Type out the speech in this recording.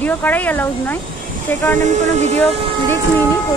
Video করাই allowed নয়, সে কারণে আমি কোনো ভিডিও রিস্ক নিইনি।